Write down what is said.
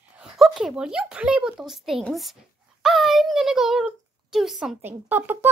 Okay, well, you play with those things. I'm gonna go do something.